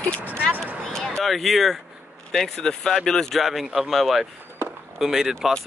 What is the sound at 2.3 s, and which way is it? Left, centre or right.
Speech, centre.